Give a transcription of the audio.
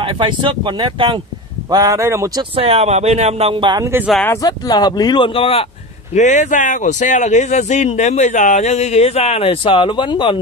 Lại phay xước còn nét căng. Và đây là một chiếc xe mà bên em đang bán cái giá rất là hợp lý luôn các bác ạ. Ghế da của xe là ghế da zin, đến bây giờ nhá, cái ghế da này sờ nó vẫn còn.